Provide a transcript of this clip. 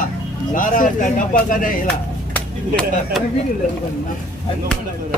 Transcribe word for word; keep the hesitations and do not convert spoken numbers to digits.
சாரா டப்பா கதை இல்ல.